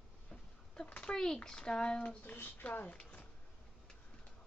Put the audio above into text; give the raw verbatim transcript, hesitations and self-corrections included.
The freak, Styles. Just try it.